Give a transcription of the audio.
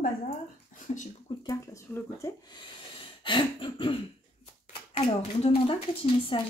Bazar. J'ai beaucoup de cartes là sur le côté. Alors, on demande un petit message.